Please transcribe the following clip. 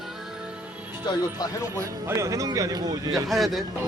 진짜 이거 다 해놓은 거 해? 아니요, 해놓은 게 아니고 이제 해야 돼?